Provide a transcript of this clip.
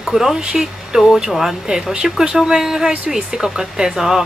그런 식도 저한테 더 쉽게 설명할 수 있을 것 같아서.